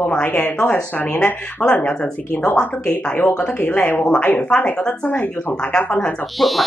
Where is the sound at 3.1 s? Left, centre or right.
Left.